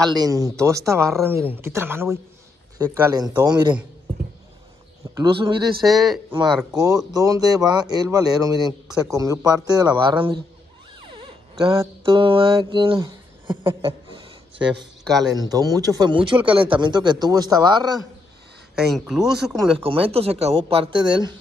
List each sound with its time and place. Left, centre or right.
0.1 s speech: centre
5.1 s speech: centre
5.8 s speech: centre
6.8 s speech: centre
11.1 s mantra: centre
15.3 s speech: centre
18.8 s speech: centre
19.8 s speech: centre